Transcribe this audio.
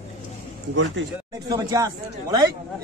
गोल्टी। 150 बोले।